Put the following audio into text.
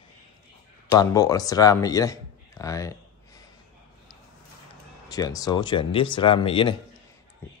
Toàn bộ là SRAM Mỹ này. Đấy. Chuyển số, chuyển líp SRAM Mỹ này.